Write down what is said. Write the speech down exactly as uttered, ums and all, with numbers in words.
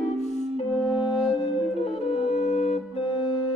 (no speech)